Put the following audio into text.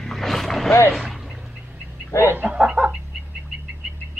Wes. Wes.